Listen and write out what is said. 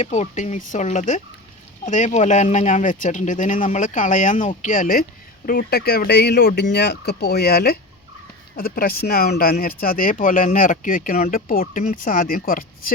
പോട്ടി mix ഉള്ളത് അതേപോലെ തന്നെ ഞാൻ വെച്ചിട്ടുണ്ട്. ഇതിനെ നമ്മൾ കളയാൻ നോക്കിയാൽ റൂട്ടൊക്കെ എവിടെയെങ്കിലും ഒടിഞ്ഞൊക്കെ പോയാൽ അത് പ്രശ്നമാവുണ്ടെന്ന് വിചാരിച്ചാൽ അതേപോലെ തന്നെ ഇറക്കി വെക്കണോണ്ട് പോട്ടി മിക്സ് ആദ്യം കുറച്ച്.